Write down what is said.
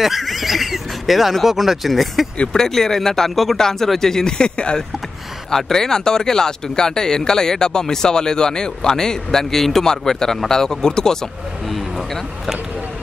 ఏదో అనుకోకుండా వచ్చింది. ఇప్పుడే క్లియర్ అయిందంటే అనుకోకుండా ఆన్సర్ వచ్చేసింది. ఆ ట్రైన్ అంతవరకే లాస్ట్, ఇంకా అంటే వెనకాల ఏ డబ్బా మిస్ అవ్వలేదు అని దానికి ఇంటూ మార్క్ పెడతారనమాట, అదొక గుర్తు కోసం. ఓకేనా? కరెక్ట్.